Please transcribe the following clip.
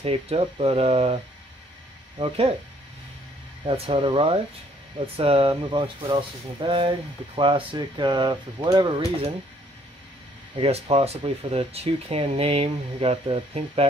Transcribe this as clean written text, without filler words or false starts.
Taped up, but okay. That's how it arrived. Let's move on to what else is in the bag. The classic, for whatever reason, I guess possibly for the Tucan name, we got the pink back.